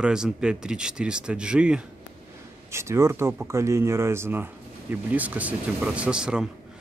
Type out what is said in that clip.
Ryzen 5 3400G, четвертого поколения Ryzen, и близко с этим процессором.